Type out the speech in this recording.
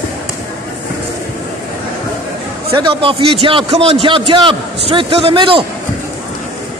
Set up off your jab. Come on, jab, jab. Straight through the middle.